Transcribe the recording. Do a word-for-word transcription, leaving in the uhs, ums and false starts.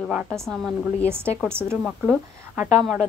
ಆಟ ಸಾಮಾನುಗಳು ಎಷ್ಟೇ ಕೊಡಿಸಿದ್ರು ಮಕ್ಕಳು ಹಠ ಮಾಡೋದು.